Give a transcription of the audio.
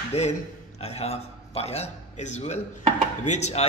Then I have paya as well, which I